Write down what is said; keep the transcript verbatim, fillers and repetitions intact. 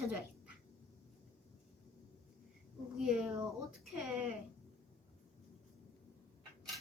쳐줘야겠다. 여기에요. 어떡해.